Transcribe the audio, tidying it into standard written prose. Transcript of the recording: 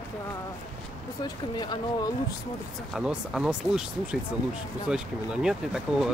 Кусочками оно лучше смотрится. Оно слушается лучше кусочками, но нет ли такого